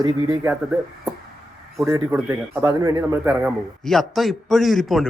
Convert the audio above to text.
ഒരു വീഡിയോക്കകത്തത് പൊടി തട്ടി കൊടുത്തേക്കാം. അപ്പൊ അതിനുവേണ്ടി നമ്മളിപ്പോൾ ഇറങ്ങാൻ പോകും. ഈ അത്തം ഇപ്പോഴും ഇരിപ്പുണ്ട്.